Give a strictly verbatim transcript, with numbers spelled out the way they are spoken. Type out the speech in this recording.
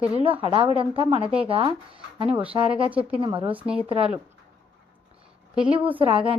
పెళ్లిలో హడావిడంతా మనదేగా అని హుషారుగా చెప్పింది మరో స్నేహితురాలు. పెళ్లి ఊసు రాగానే.